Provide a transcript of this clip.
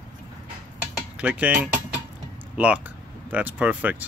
Clicking, lock. That's perfect.